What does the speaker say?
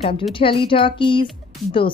Welcome to Telly Talkies.